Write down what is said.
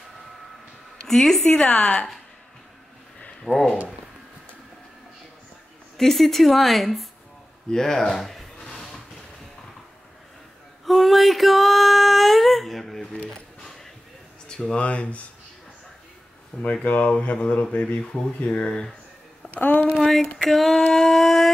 Do you see that? Whoa. Do you see two lines? Yeah. Oh my god. Yeah, baby. It's two lines. Oh my god, we have a little baby who here. Oh my god.